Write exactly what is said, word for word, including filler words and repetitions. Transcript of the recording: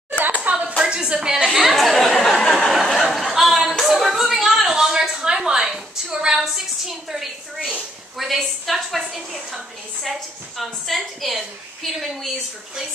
That's how the purchase of Manhattan. Um, so we're moving on along our timeline to around sixteen thirty-three, where the Dutch West India Company set, um, sent in Peter Minuit's replacement.